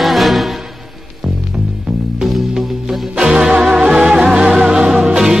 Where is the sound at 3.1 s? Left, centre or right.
Right.